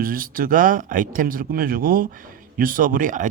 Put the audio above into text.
used가 items를 꾸며주고 usable이.